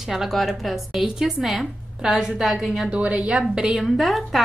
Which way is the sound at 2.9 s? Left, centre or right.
Centre.